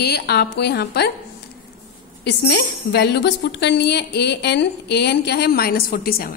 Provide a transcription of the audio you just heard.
ये आपको यहाँ पर इसमें वैल्यू बस पुट करनी है। A N क्या है -47।